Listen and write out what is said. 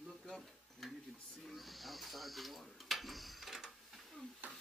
Look up and you can see outside the water.